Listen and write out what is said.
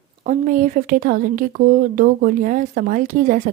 उनमें ये 50,000 की दो गोलियाँ इस्तेमाल की जा सकती।